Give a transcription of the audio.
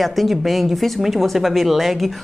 Atende bem, dificilmente você vai ver lag.